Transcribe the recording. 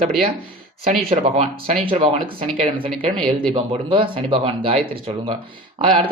அடுத்தபடியாக சனீஸ்வர பகவான். சனீஸ்வர பகவானுக்கு சனிக்கிழமை சனிக்கிழமை எள் தீபம் போடுங்க. சனி பகவான் காயத்ரி சொல்லுங்க. அது.